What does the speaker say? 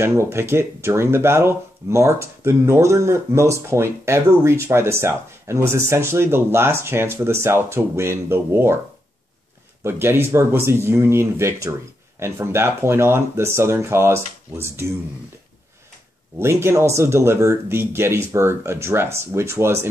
General Pickett during the battle marked the northernmost point ever reached by the South and was essentially the last chance for the South to win the war. But Gettysburg was a Union victory, and from that point on, the Southern cause was doomed. Lincoln also delivered the Gettysburg Address, which was